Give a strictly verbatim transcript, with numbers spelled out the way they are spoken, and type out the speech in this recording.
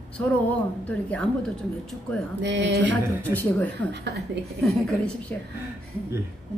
서로 또 이렇게 안부도 좀 여쭙고요. 네. 전화도 주시고요. 아, 네. 그러십시오. 예.